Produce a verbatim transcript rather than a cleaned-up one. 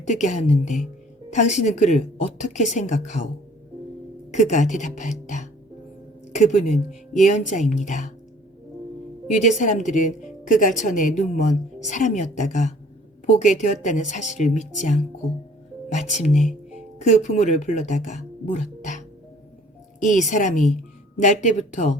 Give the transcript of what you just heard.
뜨게 하였는데 당신은 그를 어떻게 생각하오? 그가 대답하였다. 그분은 예언자입니다. 유대 사람들은 그가 전에 눈먼 사람이었다가 보게 되었다는 사실을 믿지 않고 마침내 그 부모를 불러다가 물었다. 이 사람이 날 때부터